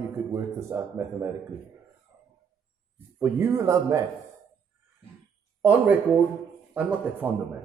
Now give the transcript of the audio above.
You could work this out mathematically. For you who love math, on record, I'm not that fond of math.